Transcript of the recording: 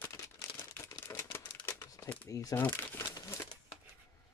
Let's take these out.